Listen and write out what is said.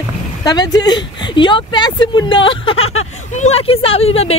Sa vle di, yo pè si moun nan. M wè kisa wi bebe.